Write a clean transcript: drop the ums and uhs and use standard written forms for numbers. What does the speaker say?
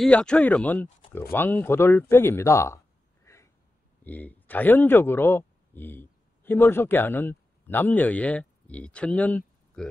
이 약초 이름은 그 왕고들빼기입니다. 이 자연적으로 이 힘을 솟게 하는 남녀의 이 천년